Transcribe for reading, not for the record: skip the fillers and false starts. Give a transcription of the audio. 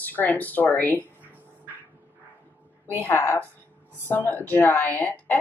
Instagram story, we have some giant